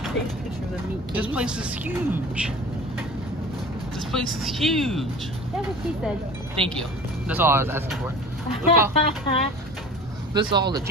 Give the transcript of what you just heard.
Take a picture of the meat case. This place is huge. This place is huge. That's what she said. Thank you. That's all I was asking for. Look all, this is all the